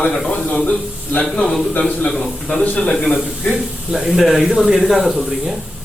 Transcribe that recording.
கட்டம். இதுல வந்து லக்னம் வந்து தனுசு லக்னம். தனுசு லக்னத்துக்கு இல்ல, இந்த இது வந்து எதுக்காக சொல்றீங்க?